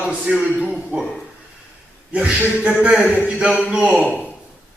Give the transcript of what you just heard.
Сили духу, якщо й тепер, як і давно.